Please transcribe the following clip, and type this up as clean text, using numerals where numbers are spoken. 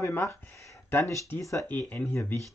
Mache, dann ist dieser EN hier wichtig.